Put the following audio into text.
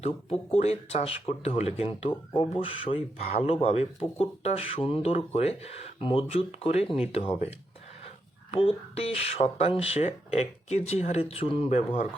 পুকুরে চাষ করতে হলে কিন্তু অবশ্যই ভালোভাবে পুকুরটা সুন্দর করে মজুত করে নিতে হবে। প্রতি শতাংশে 1 কেজি হারে চুন ব্যবহার।